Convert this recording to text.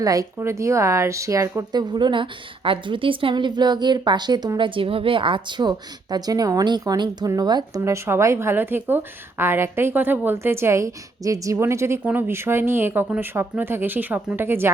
Like করে দিও আর share করতে ভুলো না। আর দ্রুতিস ফ্যামিলি ব্লগের পাশে তোমরা যেভাবে আছো তার জন্য অনেক অনেক ধন্যবাদ। তোমরা সবাই ভালো থেকো। আর একটাই কথা বলতে চাই যে জীবনে যদি কোনো বিষয় নিয়ে কখনো স্বপ্ন থাকে, সেই স্বপ্নটাকে।